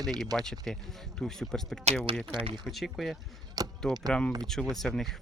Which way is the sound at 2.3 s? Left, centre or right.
Right.